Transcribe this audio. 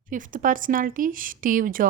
Fifth personality Steve Jobs.